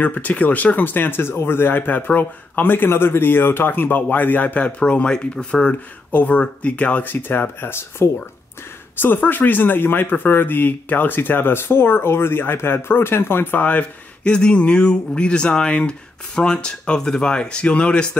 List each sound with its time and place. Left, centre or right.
0.0 s speech: left
7.1 s speech: left; by 18.1 s centre